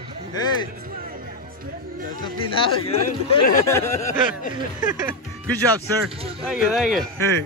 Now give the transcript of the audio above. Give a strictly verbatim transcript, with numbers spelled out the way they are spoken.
Hey, that's the finale. Good job, sir. Thank you, thank you. Hey.